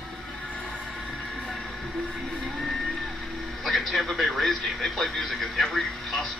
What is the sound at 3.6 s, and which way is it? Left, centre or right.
Speech, centre.